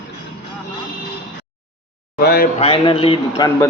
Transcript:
ભાઈ, ફાઇનલી દુકાન બંધ.